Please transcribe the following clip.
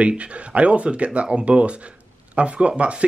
Beach. I also get that on both. I've got about